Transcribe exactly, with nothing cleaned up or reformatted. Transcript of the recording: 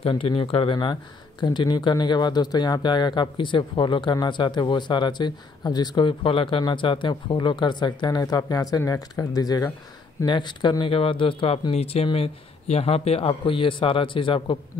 Continue कर देना है। कंटिन्यू करने के बाद दोस्तों यहाँ पे आएगा कि आप किसे फॉलो करना चाहते हैं वो सारा चीज़, आप जिसको भी फॉलो करना चाहते हैं फॉलो कर सकते हैं, नहीं तो आप यहाँ से नेक्स्ट कर दीजिएगा। नेक्स्ट करने के बाद दोस्तों आप नीचे में यहाँ पे आपको ये सारा चीज़ आपको।